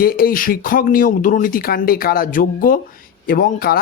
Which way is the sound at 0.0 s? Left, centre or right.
Left.